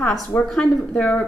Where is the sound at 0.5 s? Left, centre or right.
Centre.